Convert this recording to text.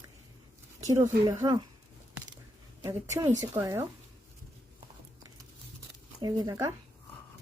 뒤로 돌려서 여기 틈이 있을 거예요. 여기다가.